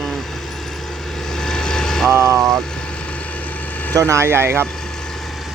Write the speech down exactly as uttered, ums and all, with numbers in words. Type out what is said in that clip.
เอ่อ เจ้านายใหญ่ครับ